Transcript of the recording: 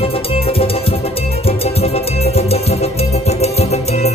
(no speech)